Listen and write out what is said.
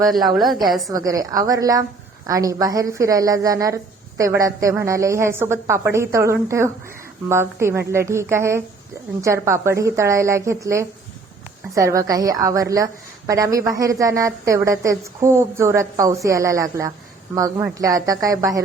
लावलं, गॅस वगैरे आवरला आणि बाहेर फिरायला जाणार तेवढ्यात ते म्हणाले, ह्यासोबत पापडही तळून ठेव. मग ती म्हटलं ठीक आहे. चार पापडही तळायला घेतले, सर्व काही आवरलं. पण आम्ही बाहेर जाणार तेवढ्यातच खूप जोरात पाऊस यायला लागला. मग म्हटलं आता काय बाहेर.